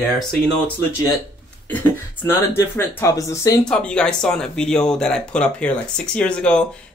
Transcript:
There, so you know it's legit. It's not a different tub. It's the same tub you guys saw in that video that I put up here like 6 years ago.